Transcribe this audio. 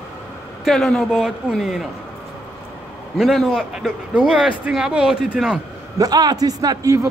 Tell unu bout unu, yuh know. Mi nuh know, di worst thing about it, yuh know. Di artist not even